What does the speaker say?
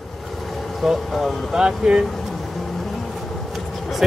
So on the back here,